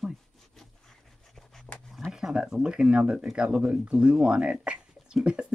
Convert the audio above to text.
I like how that's looking now that it got a little bit of glue on it. It's messy.